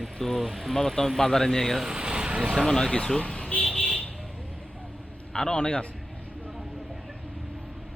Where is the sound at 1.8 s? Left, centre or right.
Right.